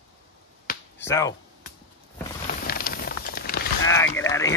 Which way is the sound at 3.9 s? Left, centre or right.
Centre.